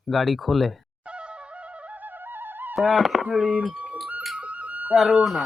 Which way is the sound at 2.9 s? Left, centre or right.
Centre.